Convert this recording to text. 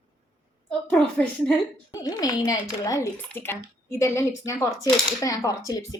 Professional. ഇനി മെയിനായിട്ടുള്ള ലിപ്സ്റ്റിക്കാണ്. ഇതെല്ലാം ലിപ്സ് ഞാൻ കുറച്ച്, ഇപ്പം ഞാൻ കുറച്ച് ലിപ്സ്റ്റിക്.